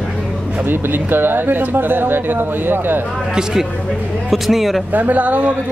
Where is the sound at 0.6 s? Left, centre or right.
Right.